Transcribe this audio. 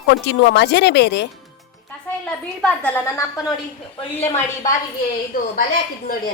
ಹಾಕೊಂಡು ತಿನ್ನುವ ಮಜನೇ ಬೇರೆ. ಕಸ ಎಲ್ಲ ಬೀಳ್ಬಾರ್ದಲ್ಲ. ನನ್ನ ಅಪ್ಪ ನೋಡಿ ಒಳ್ಳೆ ಮಾಡಿ ಬಾವಿಗೆ ಇದು ಬಲೆ ಹಾಕಿದ್ ನೋಡಿ.